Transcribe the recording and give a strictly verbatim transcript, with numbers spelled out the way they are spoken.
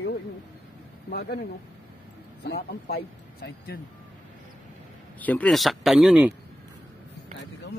Yun, mga ganun, no? Mga kampay. Sakit yun. Siyempre, nasaktan yun eh. Kahit ikaw.